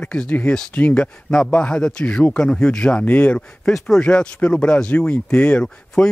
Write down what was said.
De Restinga, na Barra da Tijuca, no Rio de Janeiro, fez projetos pelo Brasil inteiro, foi